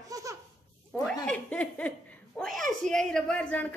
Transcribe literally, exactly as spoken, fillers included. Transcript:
ओए ओए ऐसी आई रे बाहर जान।